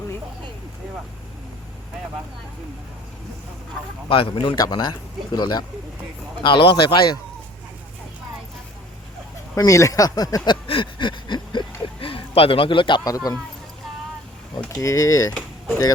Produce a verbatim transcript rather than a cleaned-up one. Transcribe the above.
ไปส่งไปนู่นกลับมานะคือรถแล้ว อ้าวระวังสายไฟ ไม่มีเลยครับ ไปส่งน้องขึ้นรถกลับครับทุกคน โอเค เจอกัน